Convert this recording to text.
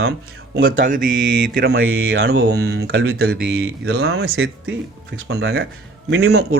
உங்கள் தகுதி, திறமை, அனுபவம், கல்வி தகுதி இதெல்லாமே சேர்த்து ஃபிக்ஸ் பண்ணுறாங்க. மினிமம் ஒரு